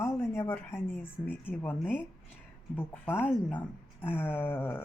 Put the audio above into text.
В організмі, і вони буквально.